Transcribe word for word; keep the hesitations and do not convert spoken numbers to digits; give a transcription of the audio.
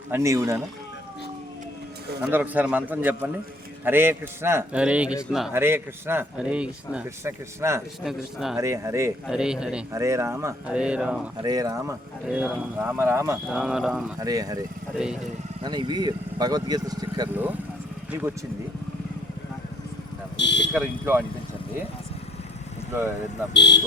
అన్నీ ఇవి నాన్న. అందరూ ఒకసారి మంత్రం చెప్పండి. హరే కృష్ణ. హరే కృష్ణ. హరే కృష్ణ. హరే కృష్ణ. కృష్ణ కృష్ణ. కృష్ణ కృష్ణ. హరే హరే. హరే హరే. హరే రామ. హరే రామ. హరే రామ. హరే రామ. రామ రామ. రామ రామ. హరే హరే. హరే హరే. నాన్న, ఇవి భగవద్గీత స్టిక్కర్లు మీకు వచ్చింది. నాన్న, ఈ స్టిక్కర్ ఇంట్లో అంటించండి. ఇంట్లో ఏదైనా.